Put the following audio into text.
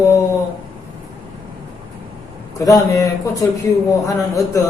그 다음에 꽃을 피우고 하는 어떤